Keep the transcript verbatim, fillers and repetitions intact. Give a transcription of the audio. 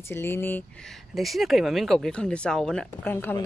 ꯆꯤꯜꯂꯤꯅꯤ꯫ ꯑꯗꯩ ꯁꯤꯅ ꯀꯩ ꯃꯃꯤꯡ ꯀꯧꯒꯦ ꯈꯪꯗꯦ, ꯆꯥꯎꯕꯅ ꯈꯪ ꯈꯪ꯫